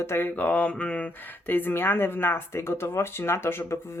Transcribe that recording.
Tej zmiany w nas, tej gotowości na to, żeby